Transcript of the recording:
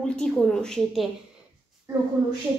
Lo conoscete.